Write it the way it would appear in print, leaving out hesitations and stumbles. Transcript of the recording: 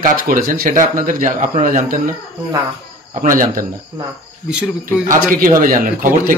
কাজ করেছেন সেটা আপনারা জানতেন না? না। আপনারা জানতেন না? না। আজকে কিভাবে জানলেন খবর থেকে?